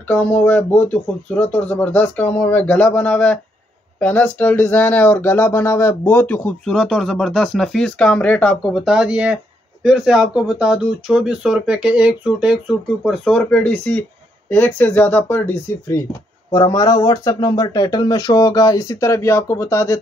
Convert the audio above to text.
काम हुआ है, बहुत ही खूबसूरत और ज़बरदस्त काम हुआ है। गला बना हुआ है, panel style design है और गला बना हुआ है, बहुत ही खूबसूरत और ज़बरदस्त नफीस काम। रेट आपको बता दिए है, फिर से आपको बता दूँ 2400 रुपये के एक सूट, एक सूट के ऊपर 100 रुपये डीसी, एक से ज़्यादा पर डीसी फ्री। और हमारा WhatsApp number title में शो होगा। इसी तरह भी आपको बता देता।